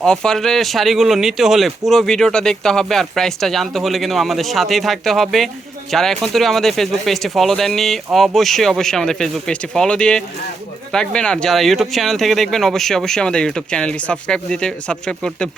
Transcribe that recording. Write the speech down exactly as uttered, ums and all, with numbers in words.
অফারের শাড়িগুলো নিতে হলে পুরো ভিডিওটা দেখতে হবে, আর প্রাইসটা জানতে হলে কিন্তু আমাদের সাথেই থাকতে হবে। যারা এখন তো আমাদের ফেসবুক পেজটি ফলো দেননি, অবশ্যই অবশ্যই আমাদের ফেসবুক পেজটি ফলো দিয়ে রাখবেন। আর যারা ইউটিউব চ্যানেল থেকে দেখবেন, অবশ্যই অবশ্যই আমাদের ইউটিউব চ্যানেলটি সাবস্ক্রাইব দিতে সাবস্ক্রাইব করতে।